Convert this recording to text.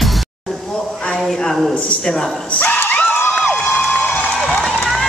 Po ay ang Sister Rakas.